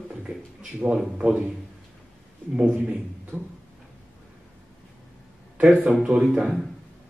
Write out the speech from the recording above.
Perché ci vuole un po' di movimento. Terza autorità.